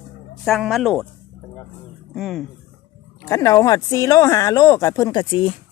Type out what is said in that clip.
สั่งมาโหลด คันเอาฮอด4 โล 5 โลก็เพิ่นก็สิ